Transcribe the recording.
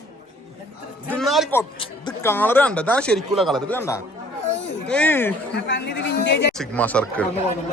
ഇത് കളർ കണ്ട, ഇതാണ് ശരിക്കുള്ള കളർ. ഇത് കണ്ട, സിഗ്മ സർക്കിൾ.